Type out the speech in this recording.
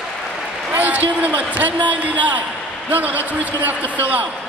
He's giving him a 1099. No, that's what he's going to have to fill out.